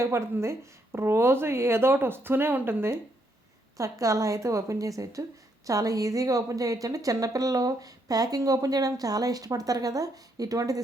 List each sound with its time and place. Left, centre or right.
0.0 s a woman's voice: right
3.8 s a woman's voice: right